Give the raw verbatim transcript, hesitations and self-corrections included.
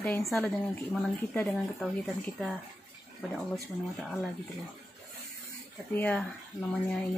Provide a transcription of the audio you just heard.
Ada yang salah dengan keimanan kita, dengan ketauhidan kita kepada Allah Subhanahu wa taala gitu loh. Tapi ya namanya ini.